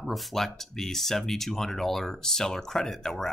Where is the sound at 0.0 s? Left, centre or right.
Centre.